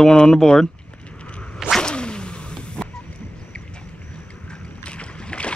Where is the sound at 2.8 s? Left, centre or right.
Centre.